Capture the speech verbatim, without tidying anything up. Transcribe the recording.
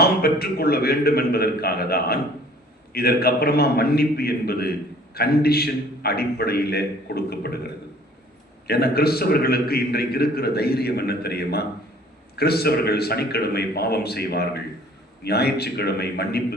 நாம் பெற்றுக்கொள்ள வேண்டும் என்பதற்காக தான் இதற்கப்புறமா மன்னிப்பு என்பது கண்டிஷன் அடிப்படையிலே கொடுக்கப்படுகிறது. ஏன்னா கிறிஸ்தவர்களுக்கு இன்றைக்கு இருக்கிற தைரியம் என்ன தெரியுமா? கிறிஸ்தவர்கள் சனிக்கிழமை பாவம் செய்வார்கள், ஞாயிற்றுக்கிழமை மன்னிப்பு.